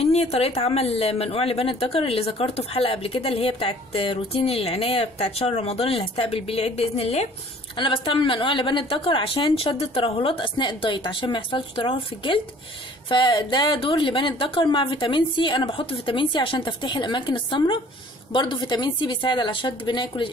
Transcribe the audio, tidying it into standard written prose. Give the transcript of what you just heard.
مني طريقه عمل منقوع لبان الذكر اللي ذكرته في حلقة قبل كده، اللي هي بتاعت روتين العناية بتاعت شهر رمضان اللي هستقبل بيه العيد بإذن الله. أنا بستعمل منقوع لبان الذكر عشان شد الترهلات أثناء الدايت، عشان ما يحصلش ترهل في الجلد. فده دور لبان الذكر مع فيتامين سي. أنا بحط فيتامين سي عشان تفتيح الأماكن السمراء، برضو فيتامين سي بيساعد على شد بناء.